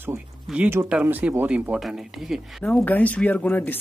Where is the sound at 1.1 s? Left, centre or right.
Right.